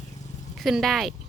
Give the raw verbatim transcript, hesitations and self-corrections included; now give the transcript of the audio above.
ขึ้นได้